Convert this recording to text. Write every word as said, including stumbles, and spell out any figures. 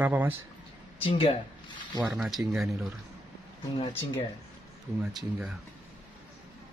Apa, Mas? Jingga. Warna jingga nih, lur. Bunga jingga. Bunga jingga.